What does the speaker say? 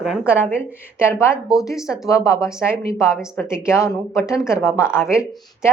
ગ્રહણ કરાવેલ. ત્યારબાદ બોધિસત્વ બાબા સાહેબની 22 પ્રતિજ્ઞાઓનું પઠન કરવામાં આવેલ.